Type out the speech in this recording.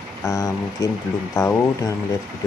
mungkin belum tahu, dengan melihat video.